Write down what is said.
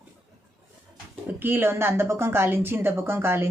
இப்போ கீழே வந்து அந்த பக்கம் 1/4 இன்ச்சு, இந்த பக்கம் 1/4.